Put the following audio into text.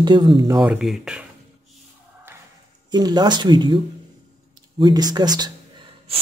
NOR gate. In last video, we discussed